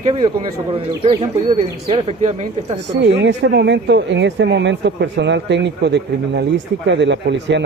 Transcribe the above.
¿Qué ha habido con eso, coronel? ¿Ustedes ya han podido evidenciar efectivamente estas detonaciones? Sí, en este momento personal técnico de criminalística de la Policía